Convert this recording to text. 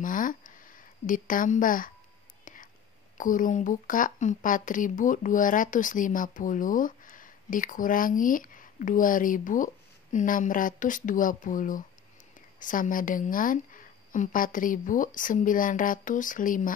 Ditambah kurung buka 4250 dikurangi 2620 sama dengan 4905.